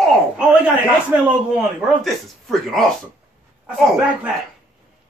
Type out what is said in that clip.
Oh, it got an X-Men logo on it, bro. This is freaking awesome. That's a backpack.